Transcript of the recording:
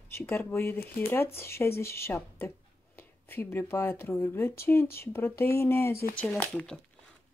Și carbohidrați 67, fibre 4,5 și proteine 10%.